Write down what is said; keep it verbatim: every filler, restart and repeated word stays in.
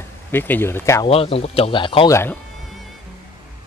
Biết cây dừa nó cao quá, không có chỗ gài khó gài lắm.